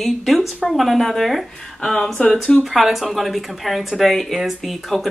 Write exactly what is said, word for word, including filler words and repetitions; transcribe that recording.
Dupes for one another. Um, so the two products I'm going to be comparing today is the Coconut